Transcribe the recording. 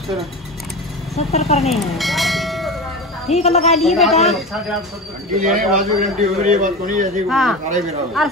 70 करने हैं। ठीक है, लगा लिए बेटा। गारंटी लेने बाजू गारंटी हो रही है, बात कोनी ऐसी। हाँ। सारे मेरा। और।